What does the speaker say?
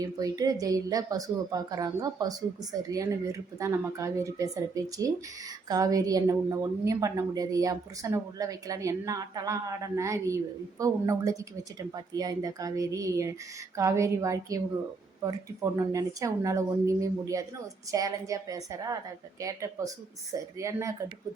போயிட்டு ஜெயிலில் பசுவை பார்க்குறாங்க. பசுவுக்கு சரியான வெறுப்பு தான் நம்ம காவேரி பேசுகிற பேச்சு. காவேரி என்ன உன்னை ஒன்றும் பண்ண முடியாது, என் புருஷனை உள்ளே வைக்கலான்னு என்ன ஆட்டம்லாம் ஆடின, நீ இப்போ உன்னை உள்ளதிக்கு வச்சுட்டேன் பார்த்தியா, இந்த காவேரி காவேரி வாழ்க்கையை புரட்டி போடணும்னு நினச்சா உன்னால் ஒன்றுமே முடியாதுன்னு ஒரு சேலஞ்சாக பேசுகிறா. அதை கேட்ட பசு சரியான கடுப்பு.